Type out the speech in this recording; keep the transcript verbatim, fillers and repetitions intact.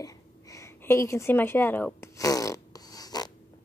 Hey, you can see my shadow.